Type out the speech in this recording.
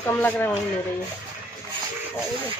कम लग रहा है वही ले रही है।